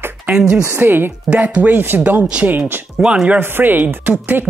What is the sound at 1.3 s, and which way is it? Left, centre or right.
Speech, right.